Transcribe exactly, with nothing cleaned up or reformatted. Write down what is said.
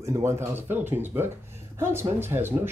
In the one thousand Fiddle Tunes book, Huntsman's has no